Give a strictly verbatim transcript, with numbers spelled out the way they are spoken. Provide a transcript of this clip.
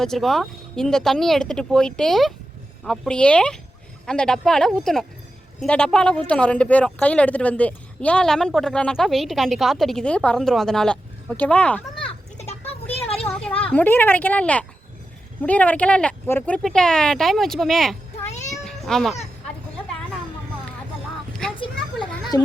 வச்சுருக்கோம். இந்த தண்ணியை எடுத்துகிட்டு போயிட்டு அப்படியே அந்த டப்பாவில் ஊற்றணும். இந்த டப்பாவில் ஊற்றணும் ரெண்டு பேரும் கையில் எடுத்துகிட்டு வந்து. ஏன் லெமன் போட்டிருக்கிறானாக்கா வெயிட்டுக்காண்டி, காற்றடிக்குது, பறந்துடும் அதனால். ஓகேவா? இந்த டப்பா முடியிற வரையும் ஓகேவா? முடிகிற வரைக்கெல்லாம் இல்லை, முடிகிற வரைக்கெல்லாம் இல்லை. ஒரு குறிப்பிட்ட டைம் வச்சுப்போமே. ஆமாம். அதுக்குள்ள வேணாம் மாமா, அதெல்லாம் நான் சின்ன புள்ள தானே.